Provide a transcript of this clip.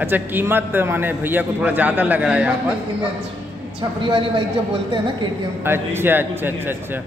अच्छा, कीमत माने भैया को थोड़ा ज़्यादा लग रहा है यहाँ पर। इमेज छपरी वाली बाइक जो बोलते हैं ना KTM। अच्छा।